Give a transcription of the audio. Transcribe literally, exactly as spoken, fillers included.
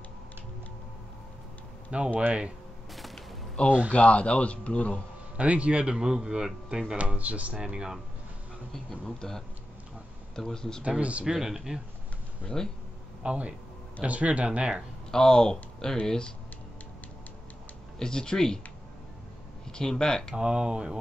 No way. Oh god, that was brutal. I think you had to move the thing that I was just standing on. I don't think I can move that. There was no spirit. There was a spirit in it, yeah. Really? Oh wait. There's a spirit down there. Oh, there he is. It's the tree. He came back. Oh, it